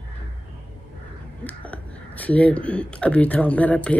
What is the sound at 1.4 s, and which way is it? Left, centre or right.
Speech, centre.